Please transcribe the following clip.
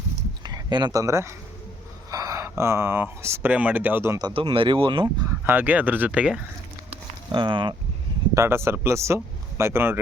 ಏನಂತಂದರೆ ಸ್ಪ್ರೇ ಮಾಡಿದ್ದು ಯಾವುದು ಅಂತಂದು ಮೆರಿವೋನು, ಹಾಗೆ ಅದ್ರ ಜೊತೆಗೆ ಟಾಟಾ ಸರ್ಪ್ಲಸ್ಸು ಮೈಕ್ರೋ.